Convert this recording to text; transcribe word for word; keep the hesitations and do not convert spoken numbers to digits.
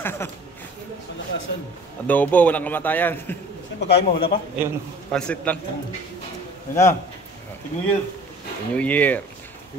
Adobo, walang kamatayan. Saan pagkain mo? Wala pa? Ayun, pansit lang. Ayun na. Happy New Year. New Year.